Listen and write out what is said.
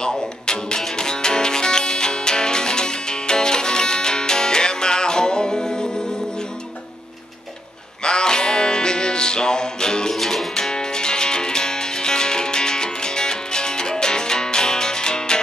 On the road. Yeah, my home is on the road.